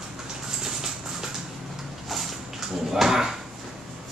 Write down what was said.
Vamos lá.